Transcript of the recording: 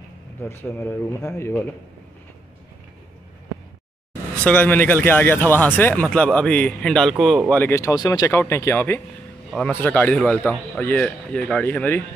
उधर से मेरा रूम है ये वाला। सो गाइस मैं निकल के आ गया था वहाँ से, मतलब अभी हिंडाल्को वाले गेस्ट हाउस से मैं चेकआउट नहीं किया हूँ अभी, और मैं सोचा गाड़ी धुलवा लेता हूँ। और ये गाड़ी है मेरी।